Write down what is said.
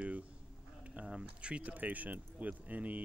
treat the patient with any